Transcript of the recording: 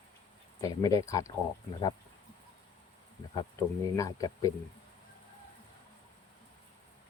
แต่ไม่ได้ขัดออกนะครับ ตรงนี้น่าจะเป็น